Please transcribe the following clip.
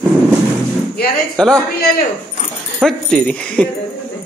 Garage चलो। ले लो। हट तेरी।